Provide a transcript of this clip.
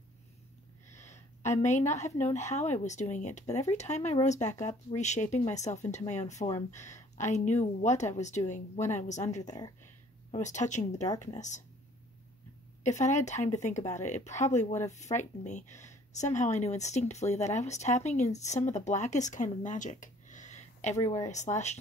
I may not have known how I was doing it, but every time I rose back up, reshaping myself into my own form, I knew what I was doing when I was under there. I was touching the darkness. If I'd had time to think about it, it probably would have frightened me. Somehow I knew instinctively that I was tapping into some of the blackest kind of magic. Everywhere I slashed.